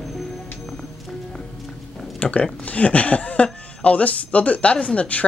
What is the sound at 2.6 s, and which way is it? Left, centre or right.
Speech, left.